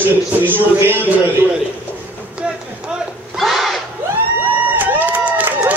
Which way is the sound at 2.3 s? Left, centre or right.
Centre.